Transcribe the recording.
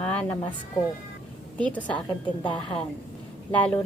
Namasko dito sa aking tindahan. Lalo